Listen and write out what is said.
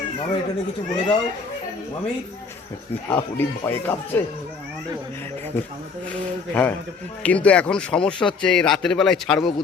মামি, এটা নিয়ে কিছু বলে দাও মামি। না, উনি ভয়ে কাঁপছে। হ্যাঁ, কিন্তু এখন সমস্যা হচ্ছে এই রাতের বেলায় ছাড়বো।